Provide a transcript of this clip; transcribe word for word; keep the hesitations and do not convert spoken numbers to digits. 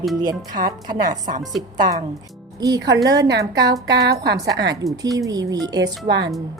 Brilliant Cut ขนาด สามสิบ ตังค์ E-Color น้ำ เก้าสิบเก้า ความสะอาดอยู่ที่ วี วี เอส วัน.